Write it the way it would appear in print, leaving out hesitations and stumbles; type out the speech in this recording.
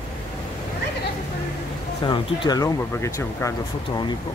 Stanno tutti all'ombra perché c'è un caldo fotonico.